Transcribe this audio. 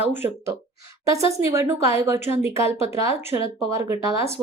जाऊ शकतं. तसंच निवडणूक आयोगाच्या निकालपत्रात शरद पवार गटाला.